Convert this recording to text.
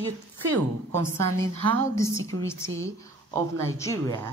You feel concerning how the security of Nigeria.